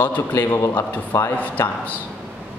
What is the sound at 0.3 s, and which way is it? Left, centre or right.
Speech, left.